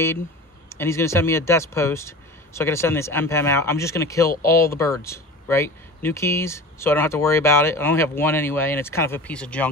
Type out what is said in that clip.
And he's gonna send me a desk post, so I gotta send this MPEM out. I'm just gonna kill all the birds, right? New keys, so I don't have to worry about it. I only have one anyway, and it's kind of a piece of junk.